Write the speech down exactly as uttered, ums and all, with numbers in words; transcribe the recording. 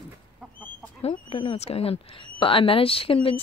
Oh, I don't know what's going on. But I managed to convince